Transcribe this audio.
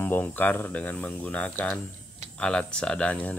Membongkar dengan menggunakan alat seadanya.